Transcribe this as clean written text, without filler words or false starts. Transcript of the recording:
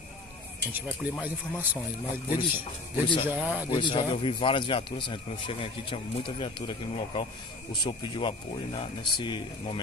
A gente vai colher mais informações, mas desde já. Eu vi várias viaturas, sargento. Quando eu cheguei aqui, tinha muita viatura aqui no local. O senhor pediu apoio nesse momento.